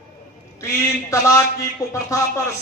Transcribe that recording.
3 तलाक की कुप्रथा पर।